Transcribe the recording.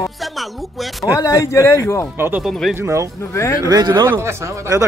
Você é maluco, é? Olha aí direito, João. Mas o doutor não vende não. Não vende? Não vende não? É da coleção, é da